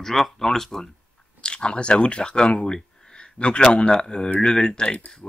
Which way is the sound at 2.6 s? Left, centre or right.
Left.